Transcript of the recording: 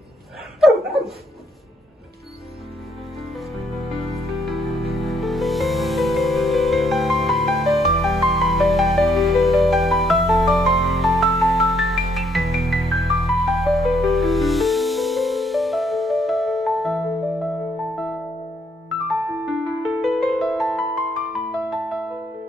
(no speech)